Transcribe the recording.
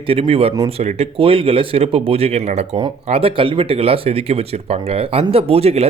திரும்பி வரணும்னு சொல்லிட்டு கோயில்களை சிறப்பு பூஜைகள் நடக்கும். அதை கல்வெட்டுகளாக செதுக்கி வச்சிருப்பாங்க. அந்த பூஜைகளை